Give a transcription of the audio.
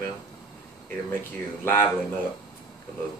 It'll make you lively up a little.